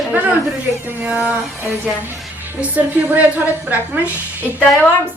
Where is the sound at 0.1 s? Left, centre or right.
Centre.